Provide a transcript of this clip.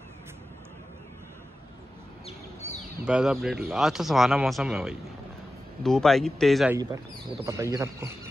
Weather update, आज तो सुहाना मौसम है भाई, धूप आएगी तेज़ आएगी, पर वो तो पता ही है सबको।